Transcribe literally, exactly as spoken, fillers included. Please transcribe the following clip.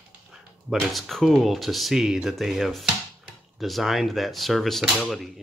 But it's cool to see that they have designed that serviceability.